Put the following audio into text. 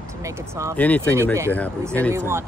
To make it soft. Anything to make you happy. We say we want